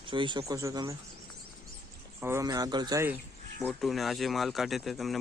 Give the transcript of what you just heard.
જોઈ શકો છો તમે. હવે અમે આગળ જઈએ બોટુને આજે માલ કાઢે તે તમને.